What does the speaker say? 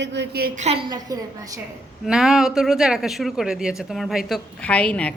না, ও তো রোজা রাখা শুরু করে দিয়েছে, তোমার ভাই তো খাই না।